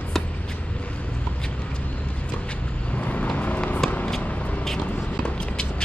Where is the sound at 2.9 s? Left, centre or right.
Left.